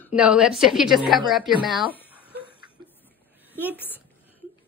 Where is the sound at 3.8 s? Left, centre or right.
Centre.